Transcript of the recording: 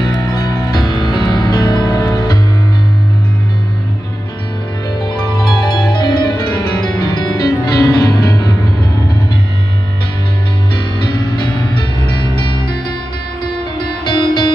(no speech)